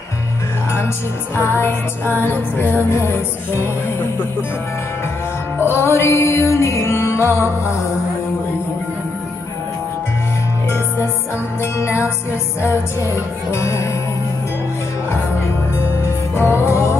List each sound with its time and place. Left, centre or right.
1.3 s music: left
5.7 s music: left
11.8 s music: left
16.0 s music: left